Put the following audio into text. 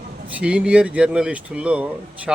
Senior జర్నలిస్టుల్లో.